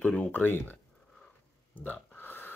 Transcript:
Украины. Да.